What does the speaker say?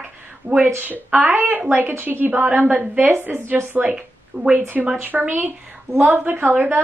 which I like a cheeky bottom, but this is just like way too much for me. Love the color though.